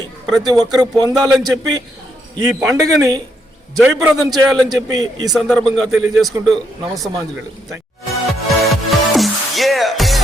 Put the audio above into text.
ప్రతి ఒక్కరూ పొందాలని చెప్పి ఈ పండుగని జయప్రదం చేయాలని చెప్పి ఈ సందర్భంగా తెలియజేసుకుంటూ నమస్సమాంజలు.